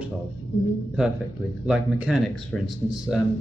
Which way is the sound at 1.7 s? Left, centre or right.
Centre.